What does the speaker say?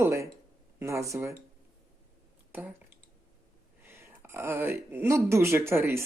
Назви. Так. Ну, дуже корисно.